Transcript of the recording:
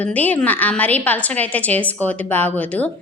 మరీ పలచగా అయితే చేసుకోవద్దు, బాగోదు.